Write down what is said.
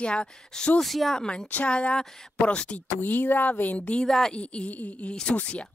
Sucia, manchada, prostituida, vendida y sucia.